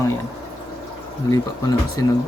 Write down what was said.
Yan. Nalipat ko na kasi nag